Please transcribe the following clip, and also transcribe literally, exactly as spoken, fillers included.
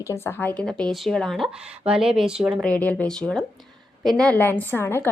സഹായിക്കുന്ന പേശികളാണ് വലയ പേശികളും റേഡിയൽ പേശികളും. പിന്നെ ലെൻസാണ്.